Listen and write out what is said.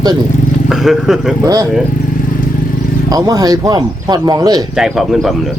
ตัวนี้ เออ เอามาให้พร้อมฮอดหมองเลย จ่ายพร้อมเงินพร้อมเลย